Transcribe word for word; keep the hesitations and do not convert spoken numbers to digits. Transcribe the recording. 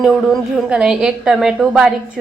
निवडून घेऊन का नाही एक टमॅटो बारीक.